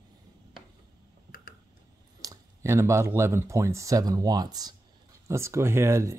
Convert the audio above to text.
And about 11.7 watts. Let's go ahead